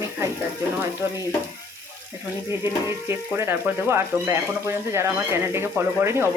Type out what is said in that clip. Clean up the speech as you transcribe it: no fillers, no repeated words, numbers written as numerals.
খাই, তার জন্য হয়তো আমি এখনই ভেজে নিয়ে চেক করে তারপর দেবো। আর তোমরা এখনও পর্যন্ত যারা আমার চ্যানেলটিকে ফলো করেনি,